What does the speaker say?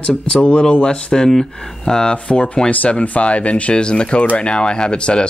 It's a little less than 4.75 inches, and the code right now I have it set at